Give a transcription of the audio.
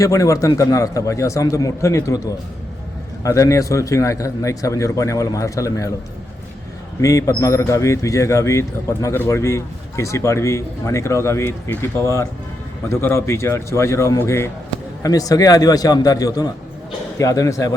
पणे वर्तन करणार असला पाहिजे, असं आमचं मोठं नेतृत्व आदरणीय स्वरूपसिंग नाईक साहेबांच्या रूपाने आम्हाला महाराष्ट्राला मिळालं होतं. मी, पद्माकर गावित, विजय गावित, पद्माकर वळवी, के.सी. पाडवी, माणिकराव गावित, के.टी. पवार, मधुकरराव पिचड, शिवाजीराव मोघे, आम्ही सगळे आदिवासी आमदार जे होतो ना, ते आदरणीय साहेबांना.